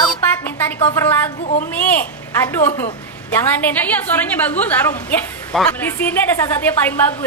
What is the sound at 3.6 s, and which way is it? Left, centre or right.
Speech, centre.